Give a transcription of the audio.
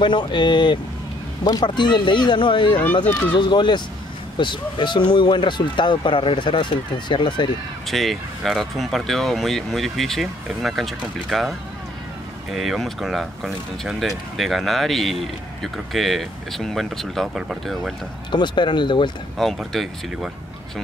Bueno, buen partido el de ida, ¿no? Además de tus dos goles, pues es un muy buen resultado para regresar a sentenciar la serie. Sí, la verdad fue un partido muy, muy difícil, era una cancha complicada. Íbamos con la intención de ganar y yo creo que es un buen resultado para el partido de vuelta. ¿Cómo esperan el de vuelta? Ah, un partido difícil igual. Es un